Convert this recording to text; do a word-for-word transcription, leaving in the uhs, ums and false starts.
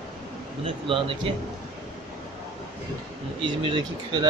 Bu ne kulağındaki? İzmir'deki küpeler.